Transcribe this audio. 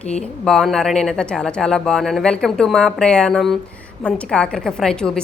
బాగున్నారా? నేనైతే చాలా చాలా బాగున్నాను. Welcome to మా ప్రయాణం. మంచి కాకరకాయ ఫ్రై.